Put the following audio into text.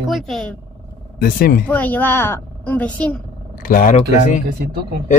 Disculpe. Decime. ¿Puedo llevar a un vecino? Claro que sí. Que sí, Tuco.